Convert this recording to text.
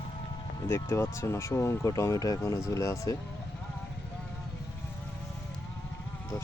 দেখতে পাচ্ছেন অসংখ্য টমেটো এখনো ঝুলে আছে।